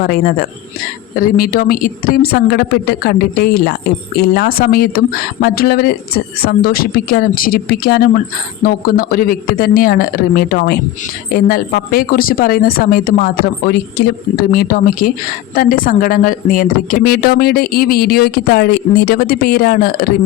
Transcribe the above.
പറയുന്നത്. റിമി ടോമി ഇത്രയും സങ്കടപ്പെട്ട് കണ്ടിട്ടേയില്ല. എല്ലാ സമയത്തും മറ്റുള്ളവരെ സന്തോഷിപ്പിക്കാനും ചിരിപ്പിക്കാനും നോക്കുന്ന ഒരു വ്യക്തി തന്നെയാണ് റിമി ടോമി. എന്നാൽ പപ്പയെക്കുറിച്ച് പറയുന്ന സമയത്ത് മാത്രം ഒരിക്കലും റിമി ടോമിക്ക് തന്റെ സങ്കടങ്ങൾ നിയന്ത്രിക്കാൻ. റിമി ടോമിയുടെ ഈ വീഡിയോയ്ക്ക് താഴെ നിരവധി പേരാണ്.